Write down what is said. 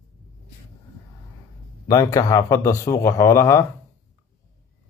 Dhanka xaafadda Suuqa Xoolaha.